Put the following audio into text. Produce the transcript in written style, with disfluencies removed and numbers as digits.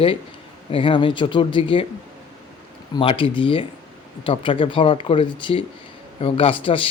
এখানে আমি চতুর্দিকে মাটি দিয়ে টবটাকে ভরাট করে দিচ্ছি এবং গাছটার।